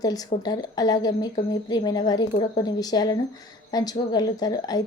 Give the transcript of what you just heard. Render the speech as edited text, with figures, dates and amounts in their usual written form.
తెలుసుకుంటారు. అలాగే మీకు మీ ప్రియమైన వారికి కూడా కొన్ని విషయాలను పంచుకోగలుగుతారు. అయితే.